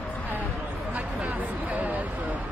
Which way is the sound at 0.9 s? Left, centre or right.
Right.